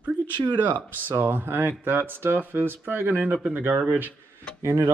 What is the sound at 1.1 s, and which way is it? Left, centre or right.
Speech, right.